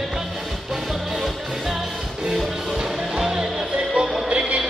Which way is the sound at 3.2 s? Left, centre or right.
Centre.